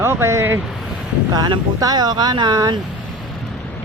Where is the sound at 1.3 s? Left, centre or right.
Right.